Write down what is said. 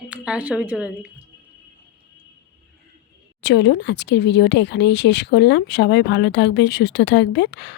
আর ছবি তুলে দিই। চলুন আজকের ভিডিওটা এখানেই শেষ করলাম। সবাই ভালো থাকবেন, সুস্থ থাকবেন।